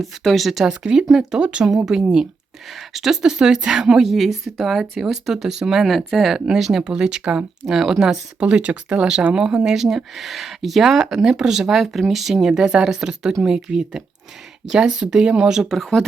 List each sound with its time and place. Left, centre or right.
0.2 s speech: centre
1.4 s speech: right
1.6 s speech: centre
4.0 s speech: centre
5.9 s speech: centre
6.8 s speech: right
8.4 s speech: right
9.0 s speech: centre
9.6 s speech: centre
15.7 s speech: centre